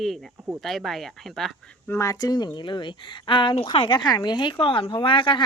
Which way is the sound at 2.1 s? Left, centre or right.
Left.